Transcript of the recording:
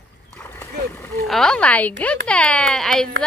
Oh my goodness! I